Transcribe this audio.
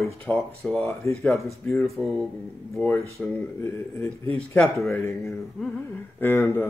He talks a lot. He's got this beautiful voice, and he's captivating, you know. Mm-hmm. And